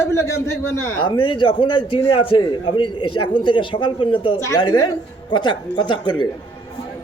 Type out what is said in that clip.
বলে জ্ঞান থাকবে না। আমি যখন এই টিনে আছে, আপনি এখন থেকে সকাল পর্যন্ত দাঁড়িয়ে কথা কথা করবে।